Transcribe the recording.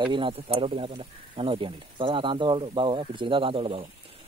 വീലിനകത്ത് തറയിലോട്ട് വീണപ്പോൾ മണ്ണ് പറ്റിയുണ്ടല്ലേ. അപ്പോൾ അത് ആ കാന്തമുള്ള ഭാഗമാണ് പിടിച്ചത്. ഇതാ കാന്തമുള്ള ഭാഗം.